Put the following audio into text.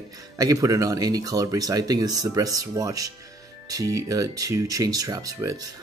I can put it on any color bracelet. I think this is the best watch to change straps with.